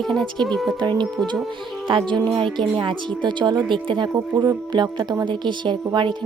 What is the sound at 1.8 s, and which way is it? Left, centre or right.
A woman's voice, right.